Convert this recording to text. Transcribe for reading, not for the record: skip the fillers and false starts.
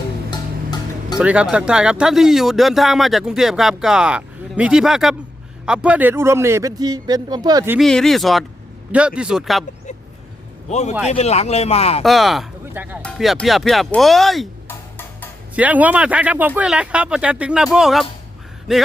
สวัสดีครับทักทายครับท่านที่อยู่เดินทางมาจากกรุงเทพครับก็มีที่พักครับอำเภอเดชอุดมนี่เป็นอำเภอที่มีรีสอร์ทเยอะที่สุดครับ โอ้ยเมื่อกี้เป็นหลังเลยมา เออ เพียบเพียบเพียบโอ้ย เสียงหัวมาทายครับขอบคุณอะไรครับอาจารย์ตึงนาโพครับ